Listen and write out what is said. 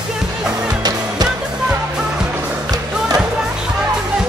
Give me strength not to fall apart. Though I try hard to let.